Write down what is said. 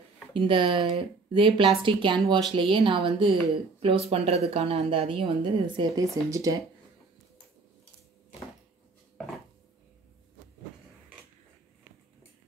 இந்த இதே பிளாஸ்டிக் கேன்வாஷ்லேயே நான் வந்து க்ளோஸ் பண்ணுறதுக்கான அந்த அதையும் வந்து சேர்த்தே செஞ்சுட்டேன்.